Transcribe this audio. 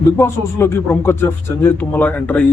Big boss house లోకి ప్రముఖ chef Sanjay Tummala enter అయ్యి.